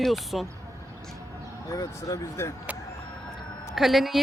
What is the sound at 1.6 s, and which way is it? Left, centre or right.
Speech, left.